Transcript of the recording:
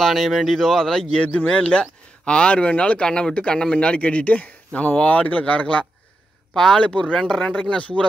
அணைய வேண்டியதோ அதெல்லாம் எதுவுமே இல்லை. ஆறு வேணாலும் கண்ணை விட்டு கண்ணை முன்னாடி கட்டிட்டு நம்ம வாடுகளை கறக்கலாம். பால் இப்போ ஒரு 2.5 2.5க்கு நான் சூறாக.